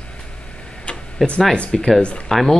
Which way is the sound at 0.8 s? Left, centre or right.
Left.